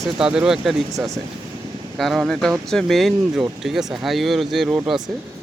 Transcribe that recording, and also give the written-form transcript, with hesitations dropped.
তাদেরও একটা রিস্ক আছে, কারণ এটা হচ্ছে মেইন রোড, ঠিক আছে, হাইওয়ের যে রোড আছে।